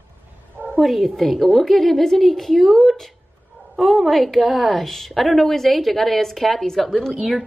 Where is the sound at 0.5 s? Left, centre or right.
Right.